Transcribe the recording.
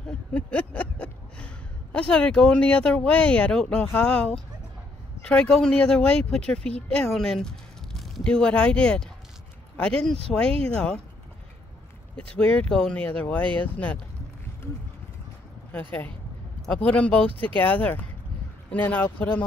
I started going the other way. I don't know how. Try going the other way. Put your feet down and do what I did. I didn't sway though. It's weird going the other way, isn't it? Okay. I'll put them both together. And then I'll put them